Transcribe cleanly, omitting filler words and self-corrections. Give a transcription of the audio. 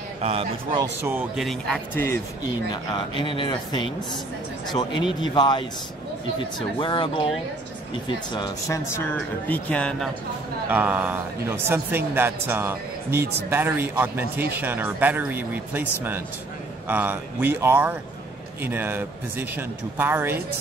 But we're also getting active in Internet of Things. So any device, if it's a wearable, if it's a sensor, a beacon, something that needs battery augmentation or battery replacement, we are in a position to power it.